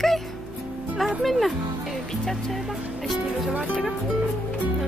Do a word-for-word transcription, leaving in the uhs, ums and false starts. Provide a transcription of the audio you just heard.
Okei, läheb minna. Pitsat sööma hästi ilusa vaatega.